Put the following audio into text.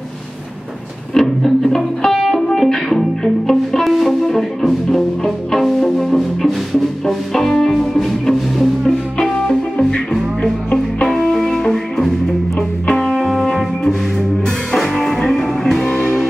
(no speech)